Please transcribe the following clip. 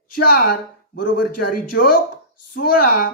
4 बरोबर चारी चौक 16.